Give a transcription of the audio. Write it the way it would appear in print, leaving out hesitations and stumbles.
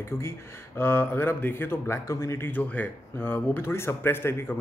क्योंकि अगर आप देखें तो ब्लैक कम्युनिटी जो है वो भी थोड़ी सप्रेस टाइप की।